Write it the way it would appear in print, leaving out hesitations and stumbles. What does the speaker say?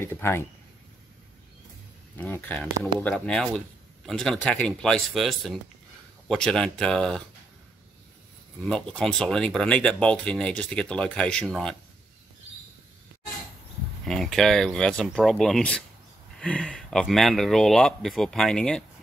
To paint. Okay, I'm just going to weld that up now. I'm just going to tack it in place first and watch I don't melt the console or anything, but I need that bolted in there just to get the location right. Okay, we've had some problems. I've mounted it all up before painting it.